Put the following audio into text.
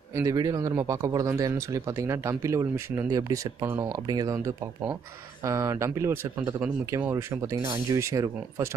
இந்த வீடியோவில் வந்து நம்ம பார்க்க போகிறது வந்து என்னன்னு சொல்லி பார்த்தீங்கன்னா, dumpy level machine வந்து எப்படி செட் பண்ணணும் அப்படிங்கிறத வந்து பார்ப்போம். Dumpy level set பண்ணுறதுக்கு வந்து முக்கியமாக ஒரு விஷயம் பார்த்தீங்கன்னா 5 விஷயம் இருக்கும். ஃபஸ்ட்.